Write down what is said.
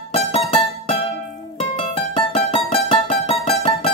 (no speech)